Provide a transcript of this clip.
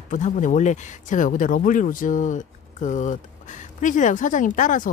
예쁜 화분에 원래 제가 여기다 러블리 로즈 그 프리지대학 사장님 따라서.